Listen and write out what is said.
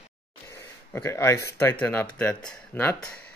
Okay, I've tightened up that nut.